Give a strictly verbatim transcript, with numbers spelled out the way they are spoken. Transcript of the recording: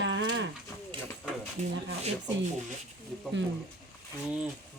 จ้า เหยียบเออ นี่นะคะ เหยียบตรง เอฟ ซี ปุ่มนี้หยิบตรงปุ่มนี้ อืม